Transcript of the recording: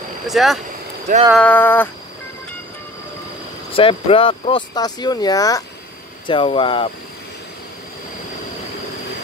Terus ya. Dah. Zebra cross stasiun ya. Jawab.